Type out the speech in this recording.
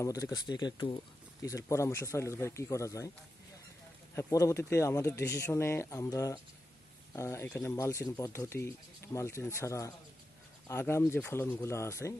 আমাদের কাছ থেকে একটু পরামর্শ চাইলে ভাই কী করা যায়। হ্যাঁ, পরবর্তীতে আমাদের ডিসিশনে আমরা এখানে মালচিং পদ্ধতি, মালচিং ছাড়া আগাম যে ফলনগুলো আছে।